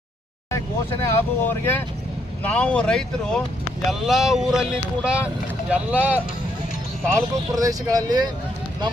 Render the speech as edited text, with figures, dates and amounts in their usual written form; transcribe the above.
ಘೋಷಣೆ ಆಗುವವರೆಗೆ ನಾವು ರೈತರು ಎಲ್ಲ ಊರಲ್ಲಿ ಕೂಡ, ಎಲ್ಲ ತಾಲೂಕು ಪ್ರದೇಶಗಳಲ್ಲಿ.